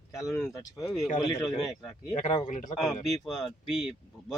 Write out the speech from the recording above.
క్యాలన్ 35 1 litre వదిలిన ఎకరాకి. ఎకరాకు 1 లీటర్. బి.